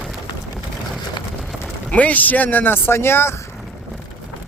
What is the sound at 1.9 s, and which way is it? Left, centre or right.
Speech, centre.